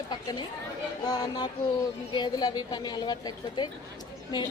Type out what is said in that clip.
పక్కనే. నాకు గేదెలు అవి పని అలవాటు లేకపోతే నేను.